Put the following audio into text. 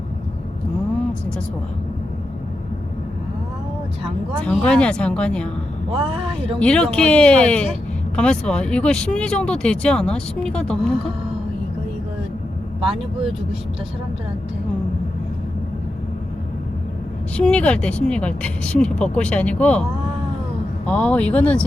진짜 좋아. 아우, 장관이야. 장관이야, 장관이야. 와, 이런 구경 어디서 이렇게 하지? 가만 있어봐. 이거 심리 정도 되지 않아? 심리가 넘는가? 아, 이거 많이 보여주고 싶다, 사람들한테. 심리 갈 때, 심리 갈 때. 심리 벚꽃이 아니고. 와. 이거는.